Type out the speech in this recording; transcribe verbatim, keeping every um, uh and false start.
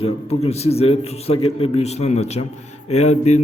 Bugün sizlere tutsak etme büyüsünü anlatacağım. Eğer bir